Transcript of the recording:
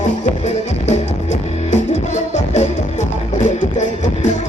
คนเป็นยังไง ผู้บ่าวบ้านใดก็ตามมาเยี่ยมใจของเจ้า